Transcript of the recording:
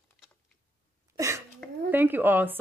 Thank you all so